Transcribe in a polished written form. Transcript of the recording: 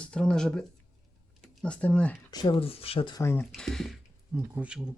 Stronę, żeby następny przewód wszedł fajnie. No kurczę.